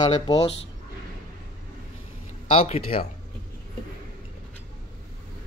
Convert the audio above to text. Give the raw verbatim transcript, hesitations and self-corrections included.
Bosch, Alcatel。